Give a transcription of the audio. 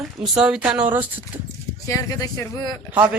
Mustafa bir tane horoz tuttu. Şey arkadaşlar bu Haber.